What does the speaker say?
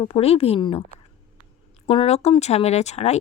পুরোপুরি ভিন্ন। কোনো রকম ঝামেলা ছাড়াই।